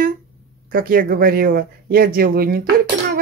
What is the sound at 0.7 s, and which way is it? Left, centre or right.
A woman's voice, right.